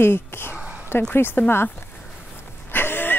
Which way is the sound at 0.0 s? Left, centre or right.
Left.